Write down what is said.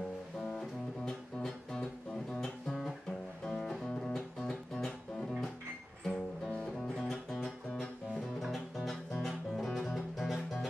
(no speech)